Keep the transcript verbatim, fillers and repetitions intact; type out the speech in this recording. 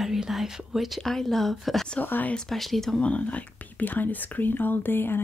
Life, which I love. So I especially don't want to like be behind the screen all day, and